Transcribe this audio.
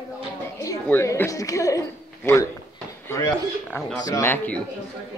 Work. Work. Hurry up. I will smack you.